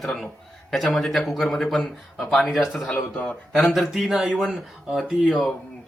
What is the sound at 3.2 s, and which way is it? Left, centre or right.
Speech, left.